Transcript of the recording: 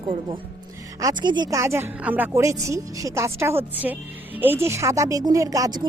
করব। আজকে যে কাজ আমরা করেছি সে কাজটা হচ্ছে এই যে সাদা বেগুনের গাছগুলো।